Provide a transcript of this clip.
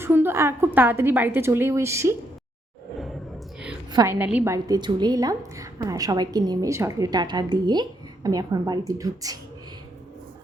সুন্দর আর খুব তাড়াতাড়ি বাড়িতে চলেও এসেছি। ফাইনালি বাড়িতে চলে এলাম আর সবাইকে নেমে সবাইকে টাটা দিয়ে আমি এখন বাড়িতে ঢুকছি।